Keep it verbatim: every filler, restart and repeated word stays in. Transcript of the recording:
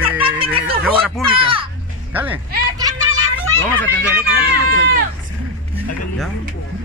De, de Obra Pública. Dale. Lo vamos a atender, ¿eh? ¿Ya?